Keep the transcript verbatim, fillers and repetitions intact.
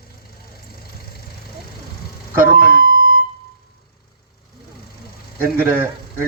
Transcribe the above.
கர்மல் என்கிற.